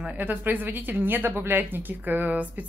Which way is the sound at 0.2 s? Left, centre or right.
Right.